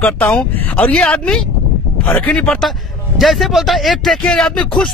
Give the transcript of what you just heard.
करता हूँ। और ये आदमी फर्क ही नहीं पड़ता, जैसे बोलता है एक ठेके आदमी खुश।